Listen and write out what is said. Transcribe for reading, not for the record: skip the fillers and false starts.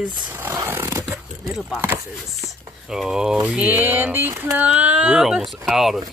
Little boxes. Oh, yeah. Candy Club. We're almost out of